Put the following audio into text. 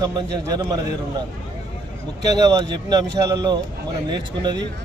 సంబంధించిన జనం మన దగ్గర ఉన్నారు. ముఖ్యంగా వాళ్ళు చెప్పిన అంశాలలో మనం నేర్చుకున్నది.